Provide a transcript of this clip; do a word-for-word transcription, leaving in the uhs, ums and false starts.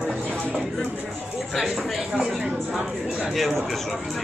Nie Łukasz robi.